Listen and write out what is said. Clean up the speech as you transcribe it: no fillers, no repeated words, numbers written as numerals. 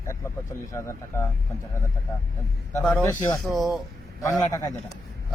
1,40,000 টাকা, 50,000 টাকা, তারপর বেশি আছে। বাংলা টাকা যেটা।